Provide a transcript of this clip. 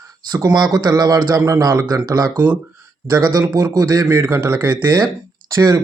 సుకుమాకు తెల్లవారుజామున 4 గంటలకు, జగదల్పూర్కు ఉదయం 7 గంటలకైతే.